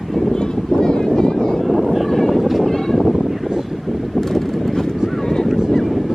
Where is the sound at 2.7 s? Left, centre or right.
Centre.